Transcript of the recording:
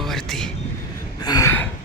वरती.